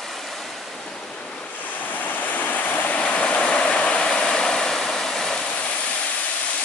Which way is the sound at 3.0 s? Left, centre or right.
Left.